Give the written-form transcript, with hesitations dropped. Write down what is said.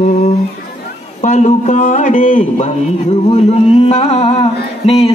పలుకాడే బంధువులున్నా నే.